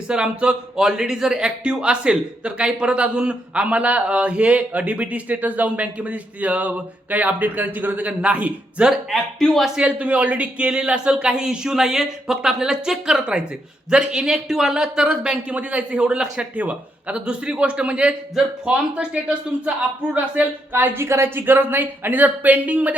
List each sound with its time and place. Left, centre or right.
0.1 s a man's voice: right
8.8 s a man's voice: centre
9.7 s speech: right
15.5 s a man's voice: right
16.6 s a man's voice: right
17.2 s a man's voice: centre
20.1 s speech: right